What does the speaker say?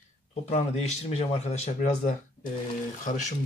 Toprağını değiştirmeyeceğim arkadaşlar. Biraz da karışım.